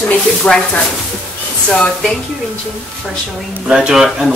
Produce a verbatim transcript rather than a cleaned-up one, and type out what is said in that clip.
To make it brighter. So thank you, Rinchin, for showing me. Brighter and.